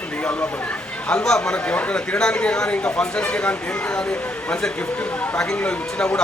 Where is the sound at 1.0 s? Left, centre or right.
Centre.